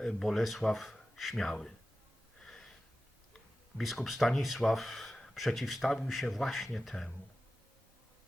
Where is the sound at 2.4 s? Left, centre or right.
Centre.